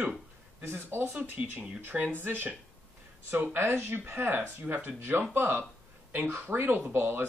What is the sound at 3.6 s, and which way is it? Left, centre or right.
Speech, right.